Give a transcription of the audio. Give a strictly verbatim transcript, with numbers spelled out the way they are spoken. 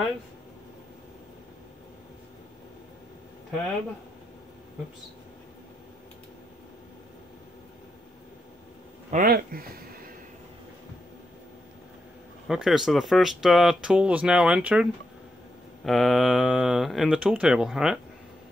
Tab. Oops. All right. Okay, so the first uh, tool is now entered uh, in the tool table, all right?